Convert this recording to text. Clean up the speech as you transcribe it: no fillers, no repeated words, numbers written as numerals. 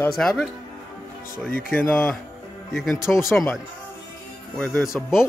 Does have it, so you can tow somebody, whether it's a boat.